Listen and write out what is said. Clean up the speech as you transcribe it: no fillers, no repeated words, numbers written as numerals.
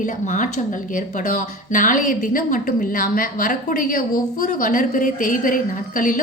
மாற்றங்கள் ஏற்படும். நாளைய தினம் மட்டும் இல்லாம வரக்கூடிய ஒவ்வொரு வளர்பிறை தேய்பிறை நாட்களிலும்.